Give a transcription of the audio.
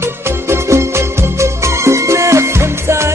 ما فهمت.